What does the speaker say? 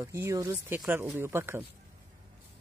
Yiyoruz, tekrar oluyor. Bakın.